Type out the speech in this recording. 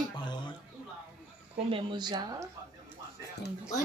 Comemos já.